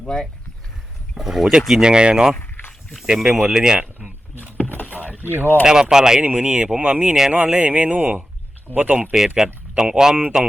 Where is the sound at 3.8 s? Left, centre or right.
Right.